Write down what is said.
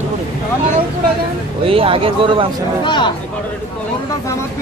ওই আগের গরু মাংস।